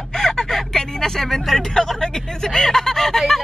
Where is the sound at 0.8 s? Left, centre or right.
Centre.